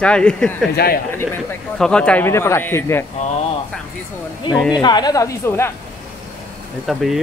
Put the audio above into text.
ใช่ ไม่ใช่เหรอ เขาเข้าใจไม่ได้ประกาศขิกเนี่ย อ๋อ 340 นี่ผมมีขายนะ340น่ะ ไอ้ตะบี